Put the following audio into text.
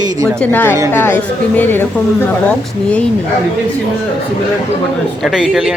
বলছে না, একটা আইসক্রিমের এরকম বক্স নিয়েই নি। এটা ইটালিয়ান।